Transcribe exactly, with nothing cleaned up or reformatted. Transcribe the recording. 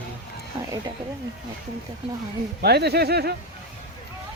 আর এটা করে কিন্তু এখনো হয়নি। বাড়িতে এসো এসো এসো।